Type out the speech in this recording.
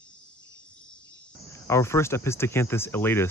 Our first Apistogantha elatus